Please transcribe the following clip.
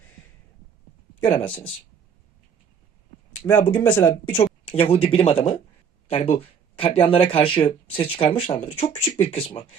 Göremezsiniz. Veya bugün mesela birçok Yahudi bilim adamı yani bu katliamlara karşı ses çıkarmışlar mıdır? Çok küçük bir kısmı.